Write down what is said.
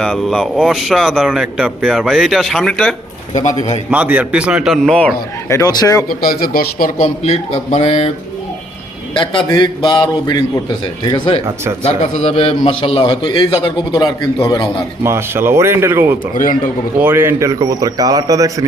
আল্লাহ, অসাধারণ একটা পেয়ার ভাই। এইটা সামনেটা এটা মাদি ভাই। মাদি, আর পিছনেরটা নর। এটা হচ্ছে কবুতরটা হচ্ছে 10 পর কমপ্লিট, মানে একাধিক বার ও ব্রিডিং করতেছে, ঠিক আছে? আচ্ছা। যার কাছে যাবে মাশাআল্লাহ, হয়তো এই জাতের কবুতর আর কিনতে হবে না ওনার। মাশাআল্লাহ, ওরিয়েন্টাল কবুতর। ওরিয়েন্টাল কবুতর। ওরিয়েন্টাল কবুতর, কালারটা দেখছেন।